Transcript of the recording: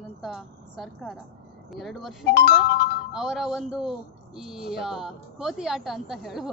ಅಂತ ಸರ್ಕಾರ 2 ವರ್ಷದಿಂದ ಅವರ ಒಂದು ಈ ಕೋತಿ ಆಟ ಅಂತ ಹೇಳ್ಬೋದು.